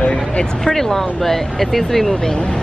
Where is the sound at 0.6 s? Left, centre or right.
Centre.